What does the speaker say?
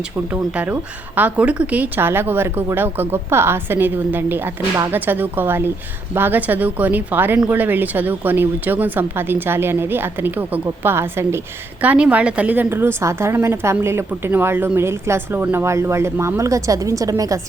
పెంచుకుంటూ ఉంటారు. ఆ కొడుకుకి చాలా వరకు కూడా ఒక గొప్ప ఆశ అనేది ఉందండి. అతను బాగా చదువుకోవాలి, బాగా చదువుకొని ఫారెన్ కూడా వెళ్ళి చదువుకొని ఉద్యోగం సంపాదించాలి అనేది అతనికి ఒక గొప్ప ఆశ అండి. కానీ వాళ్ళ తల్లిదండ్రులు సాధారణమైన ఫ్యామిలీలో పుట్టిన వాళ్ళు, మిడిల్ క్లాస్లో ఉన్న వాళ్ళు, వాళ్ళు మామూలుగా చదివించడమే కష్టం.